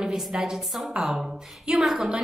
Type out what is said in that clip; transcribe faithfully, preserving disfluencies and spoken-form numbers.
Universidade de São Paulo. E o Marco Antônio